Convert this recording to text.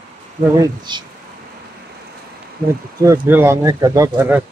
Da vidiš. Eto, tu je bila neka doba.